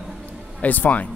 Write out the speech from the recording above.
It's fine.